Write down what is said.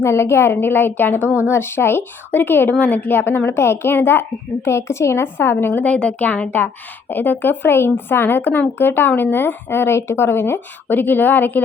നല്ല ഗ്യാരണ്ടിയുള്ള ഐറ്റമാണ്. ഇപ്പോൾ 3 വർഷമായി ഒരു കേടും വന്നിട്ടില്ല. അപ്പോൾ നമ്മൾ പാക്ക് ചെയ്യണ സാധനങ്ങൾ ഇതൊക്കെയാണ് കേട്ടോ. ഇതൊക്കെ ഫ്രെയിംസാണ്. ഇതൊക്കെ നമുക്ക് ടൗണിൽ നിന്ന് റേറ്റ് കുറവിന് 1 കിലോ അര കിലോ.